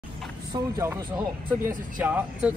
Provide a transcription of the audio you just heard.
收脚的时候，这边是夹，这。